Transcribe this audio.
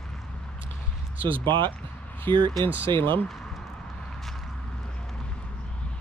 This was bought here in Salem.